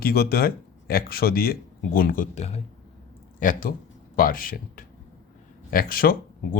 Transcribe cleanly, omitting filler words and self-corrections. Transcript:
কি করতে হয়? 100 দিয়ে গুণ করতে হয়। এত পার্সেন্ট, 100 গুণ।